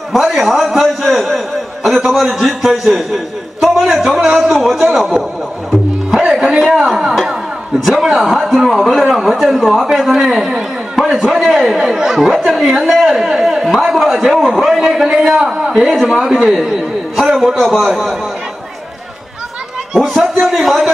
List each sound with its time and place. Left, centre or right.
0.1 s a man's voice: centre
3.9 s a sound: centre
4.3 s a man's voice: centre
5.7 s music: centre
6.2 s music: centre
7.8 s a man's voice: centre
11.3 s a man's voice: centre
20.3 s a man's voice: centre